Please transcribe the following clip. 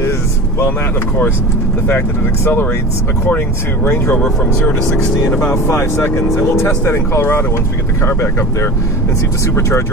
Is, well, not, of course, the fact that it accelerates, according to Range Rover, from 0 to 60 in about 5 seconds. And we'll test that in Colorado once we get the car back up there and see if the supercharger